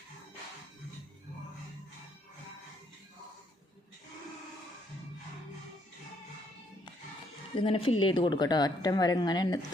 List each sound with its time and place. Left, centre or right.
7.5 s a woman's voice: left